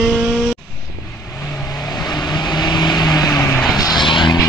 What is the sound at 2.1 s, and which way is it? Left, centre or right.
Vehicle, left.